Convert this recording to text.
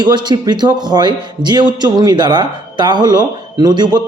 গোষ্ঠী পৃথক হয় যে উচ্চভূমি দ্বারা তা হলো নদী।